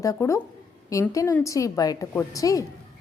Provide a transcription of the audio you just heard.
ఇంటి నుంచి బయటకొచ్చి.